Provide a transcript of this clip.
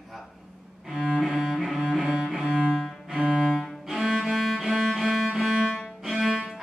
ครับ